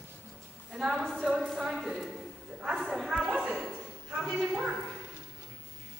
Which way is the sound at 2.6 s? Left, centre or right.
Centre.